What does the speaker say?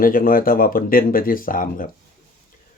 จักหน่อยแต่ว่าเพิ่นเด่นไปที่3ครับ